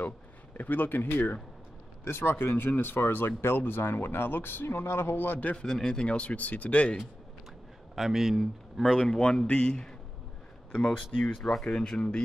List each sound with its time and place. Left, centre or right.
0.6 s speech: left
2.0 s speech: left
5.7 s speech: centre
6.0 s speech: left
7.9 s speech: centre
8.8 s speech: centre